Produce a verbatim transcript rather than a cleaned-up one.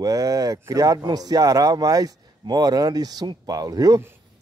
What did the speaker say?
É, criado no Ceará, mas morando em São Paulo, viu?